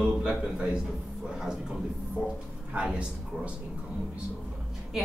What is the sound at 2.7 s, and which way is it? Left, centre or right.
Speech, centre.